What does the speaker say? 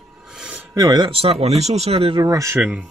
Anyway, that's that one. He's also added a Russian.